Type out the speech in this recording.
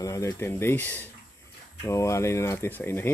Another 10 days. Mawalay na natin sa inahin.